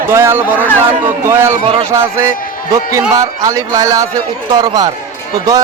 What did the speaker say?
দয়াল ভরসা। তো দয়াল ভরসা আছে দক্ষিণ পার, আলিফ লাইলা আছে উত্তর পার। তো।